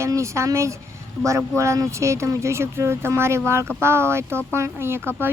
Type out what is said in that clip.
એમની સામે જ બરફ ગોળાનું છે. તમે જોઈ શકો છો, તમારે વાળ કપાવવા હોય તો પણ અહીંયા કપાવી.